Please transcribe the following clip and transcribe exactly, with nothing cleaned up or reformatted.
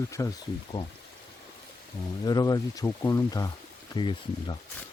설치할 수 있고 어, 여러 가지 조건은 다 되겠습니다.